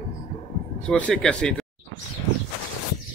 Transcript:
Se você quer ser